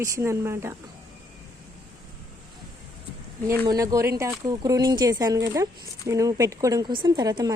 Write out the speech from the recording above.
అనమాట. నేను మొన్న గోరింటాకు ప్రూనింగ్ చేశాను కదా నేను పెట్టుకోవడం కోసం, తర్వాత.